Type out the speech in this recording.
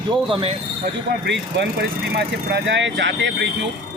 જો તમે, હજુ પણ બ્રિજ બંધ પરિસ્થિતિમાં છે. પ્રજાએ જાતે બ્રિજનું